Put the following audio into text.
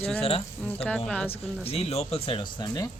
చూసారా ఎంత బాగుందో. ఇంకా క్లాస్గా ఉంది. ఇది లోపల సైడ్ వస్తుందండి.